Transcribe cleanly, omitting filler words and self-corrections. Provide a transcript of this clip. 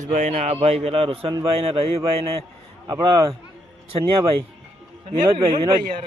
ભાઈ ને આ ભાઈ પેલા રોશનભાઈ ને રવિભાઈ ને આપણા છન્યાભાઈ, વિનોદભાઈ, વિનોદ.